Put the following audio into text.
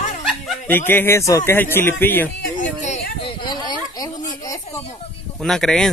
¿Y qué es eso? ¿Qué es el chilipillo? Es como una creencia.